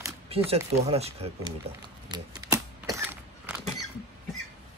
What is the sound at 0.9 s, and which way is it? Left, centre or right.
Speech, right.